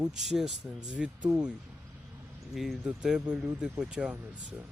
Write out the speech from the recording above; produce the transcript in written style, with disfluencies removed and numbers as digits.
Будь чесним, звітуй, і до тебе люди потягнуться.